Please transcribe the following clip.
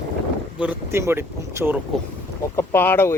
വൃത്തിയും വെടിപ്പും ചൊറുക്കും ഒക്കെ പാടെ.